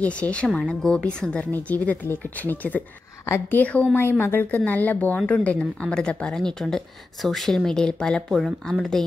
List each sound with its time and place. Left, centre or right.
0.0 s speech: centre
3.9 s speech: left; by 8.2 s centre
8.3 s speech: centre